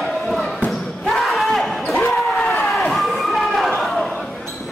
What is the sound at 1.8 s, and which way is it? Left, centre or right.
Basketball bounce, left.